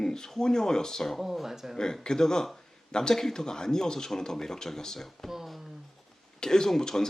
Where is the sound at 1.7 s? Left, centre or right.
Centre.